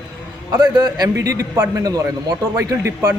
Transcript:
അതായത് MVD department എന്ന് പറയുന്നത് motor vehicle department.